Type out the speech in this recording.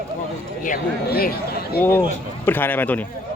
แยกลูกนี่ โอ้เพิ่นขายได้ไหมตัวนี้